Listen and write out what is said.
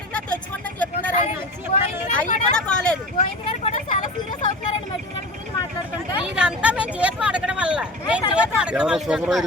తెచ్చుకోండి అని చెప్తున్నారండి. అవి కూడా బాగాలేదు. గోవింద్ గారు కూడా చాలా సీరియస్ అవుతున్నారండి మెటీరియల్ గురించి మాట్లాడుతుంటే. ఇదంతా మేము జీతం అడగడం వల్ల, మేము జీతం అడగడం వల్ల.